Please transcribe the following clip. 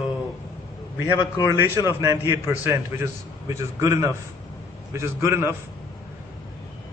We have a correlation of 98%, which is good enough.